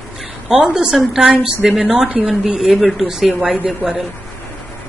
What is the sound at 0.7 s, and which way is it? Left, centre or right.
Speech, centre.